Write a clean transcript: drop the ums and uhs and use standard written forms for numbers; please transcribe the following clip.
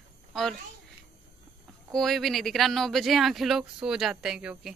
और कोई भी नहीं दिख रहा। 9 बजे यहाँ के लोग सो जाते हैं क्योंकि।